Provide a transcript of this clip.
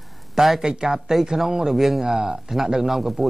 តែកិច្ចការផ្ទៃក្នុងរវាងថ្នាក់ដឹកនាំកម្ពុជា។